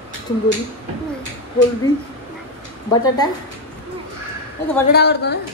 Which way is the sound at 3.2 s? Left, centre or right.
Centre.